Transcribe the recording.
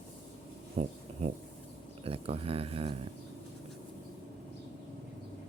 66 และก็55